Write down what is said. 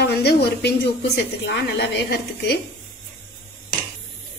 வந்து ஒரு பிஞ்சு உப்பு சேர்த்துக்கலாம் நல்லா வேகிறதுக்கு.